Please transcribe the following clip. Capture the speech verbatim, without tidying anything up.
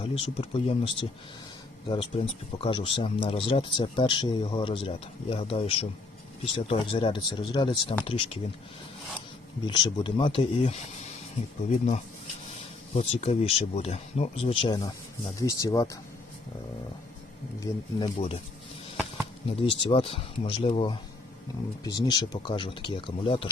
Суперпоємності. Зараз, в принципі, покажу все на розряд. Це перший його розряд. Я гадаю, що після того, як зарядиться, розрядиться, там трішки він більше буде мати і, відповідно, поцікавіше буде. Ну, звичайно, на двісті ват він не буде. На двісті ват, можливо, пізніше покажу такий акумулятор.